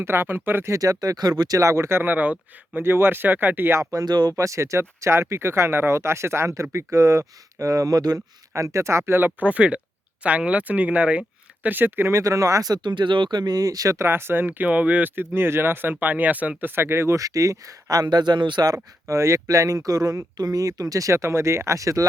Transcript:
नंतर आपण परत ह्याच्यात खरबूजची लागवड करणार आहोत. म्हणजे वर्षाकाठी आपण जवळपास ह्याच्यात 4 पिकं काढणार आहोत असेच आंतरपीक मधून, आणि त्याचा आपल्याला प्रॉफिट चांगलाच निघणार आहे. तर शेतकरी मित्रांनो, असं तुमच्याजवळ कमी क्षेत्र असन किंवा व्यवस्थित नियोजन असन, पाणी असन, तर सगळ्या गोष्टी अंदाजानुसार एक प्लॅनिंग करून तुम्ही तुमच्या शेतामध्ये असेच.